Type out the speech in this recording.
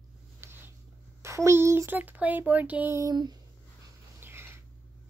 Please, let's play a board game.